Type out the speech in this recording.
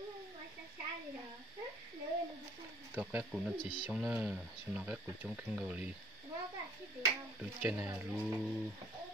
Tus qaib qus no txiv xyoob na, xyoo no qaib qus coob kawg nkaus li. Lub caij no lub.